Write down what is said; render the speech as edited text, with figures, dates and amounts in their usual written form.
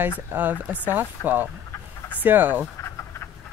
Of a softball. So.